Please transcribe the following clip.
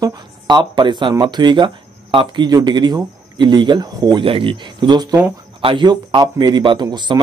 आप परेशान मत होइएगा, आपकी जो डिग्री हो इलीगल हो जाएगी। तो दोस्तों I hope आप मेरी बातों को समझ।